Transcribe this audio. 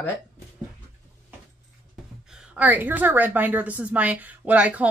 It. All right, here's our red binder. This is my, what I call